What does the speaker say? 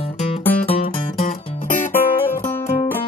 (no speech)